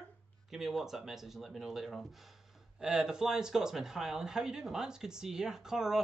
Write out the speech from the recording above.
Give me a WhatsApp message and let me know later on. The Flying Scotsman. Hi, Alan. How you doing, my man? It's good to see you here. Connor Ross.